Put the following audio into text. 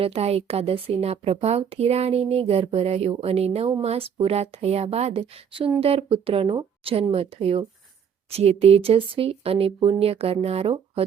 એકાદશીના પ્રભાવથી રાણીને ગર્ભ રહ્યો અને 9 માસ પૂરા થયા બાદ સુંદર પુત્રનો જન્મ થયો, જે તેજસ્વી અને પુણ્ય કરનારો હતો.